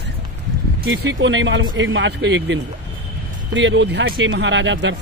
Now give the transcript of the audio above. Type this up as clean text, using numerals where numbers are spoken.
किसी को नहीं मालूम, 1 मार्च को एक दिन हुआ। श्री अयोध्या के महाराजा।